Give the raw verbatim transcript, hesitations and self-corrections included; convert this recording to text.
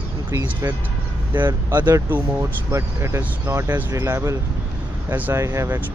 increased with their other two modes, but it is not as reliable as I have expected.